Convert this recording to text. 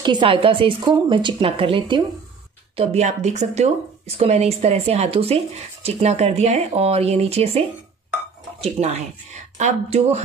की सहायता से इसको मैं चिकना कर लेती हूँ। तो अभी आप देख सकते हो इसको मैंने इस तरह से हाथों से चिकना कर दिया है और ये नीचे से चिकना है। अब जो